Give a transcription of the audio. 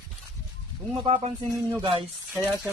Kung mapapansin ninyo guys, kaya siya